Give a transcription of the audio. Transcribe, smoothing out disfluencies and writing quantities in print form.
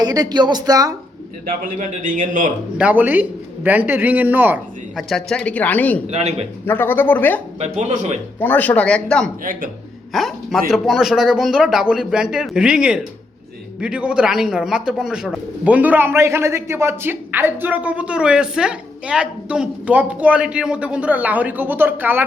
এটা কি অবস্থা? ডাবল ইভেন্টের রিং এর নর। ডাবলই ব্র্যান্ডের রিং এর নর। জি। আচ্ছা, এটা কি রানিং? রানিং ভাই। নটা কত পড়বে? ভাই 1500 ভাই। 1500 টাকা একদম? একদম। হ্যাঁ, মাত্র 1500 টাকা বন্ধুরা, ডাবল ই ব্র্যান্ডের রিং এর বিউটি কবুতর রানিং নর, মাত্র 1500 টাকা। বন্ধুরা, আমরা এখানে দেখতে পাচ্ছি আরেক জোড়া কবুতর রয়েছে একদম টপ কোয়ালিটির মধ্যে বন্ধুরা, লাহোরি কবুতর, কালার।